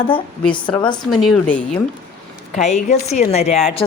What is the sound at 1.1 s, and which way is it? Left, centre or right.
Speech, centre.